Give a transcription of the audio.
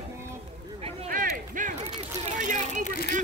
Hey, man, why y'all over?